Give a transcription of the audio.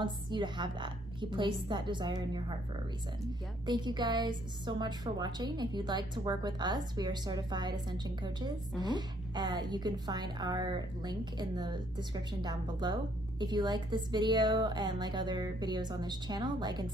Wants you to have that. He placed that desire in your heart for a reason. Yep. Thank you guys so much for watching. If you'd like to work with us, we are certified Ascension coaches. You can find our link in the description down below. If you like this video and like other videos on this channel, like and